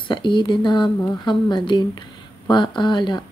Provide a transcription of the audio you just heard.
Sayyidina Muhammadin wa ala.